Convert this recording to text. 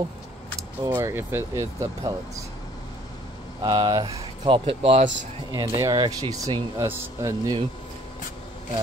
Or if it is the pellets. Call Pit Boss, and they are actually sending us a new.